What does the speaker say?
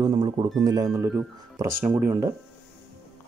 നമ്മൾ കൊടുക്കുന്നില്ല എന്നുള്ളൊരു പ്രശ്നം കൂടിയുണ്ട്.